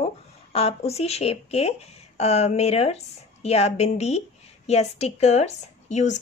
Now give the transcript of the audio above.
आप उसी शेप के मिरर्स या बिंदी या स्टिकर्स यूज़।